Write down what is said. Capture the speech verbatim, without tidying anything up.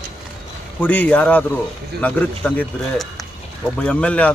ಕುಡಿ ಯಾರಾದರೂ ನಗರಕ್ಕೆ ತಂದಿದ್ದರೆ ಒಬ್ಬ M L A.